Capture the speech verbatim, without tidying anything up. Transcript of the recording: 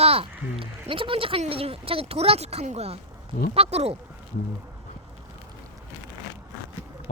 음. 맨 첫 번째 칸인데 지금 저기 도라지 하는 거야. 응? 밖으로. 음.